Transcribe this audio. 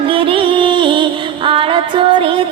गिरी आळ चोरी.